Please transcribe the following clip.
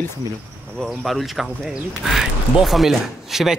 Família, um barulho de carro velho ali. Bom, família, Chevette.